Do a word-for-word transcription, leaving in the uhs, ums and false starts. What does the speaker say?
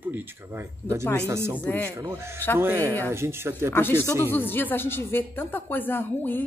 Política, vai, da administração política. país, É, não, não é a gente chateia. A gente, assim, todos os dias a gente vê tanta coisa ruim.